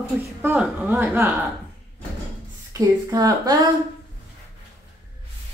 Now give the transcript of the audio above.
Push a button, I like that. Keith Carter.